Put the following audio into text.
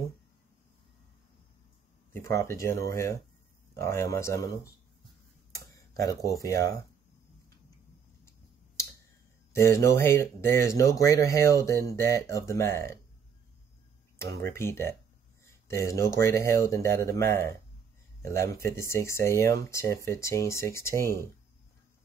The Prophet General here. I have my Seminals. Got a quote for y'all. There's no hate. There's no greater hell than that of the mind. I'm gonna repeat that. There's no greater hell than that of the mind. 11:56 a.m., 10:15, 16.